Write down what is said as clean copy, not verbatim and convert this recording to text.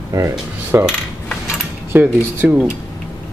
Alright, so here are these two.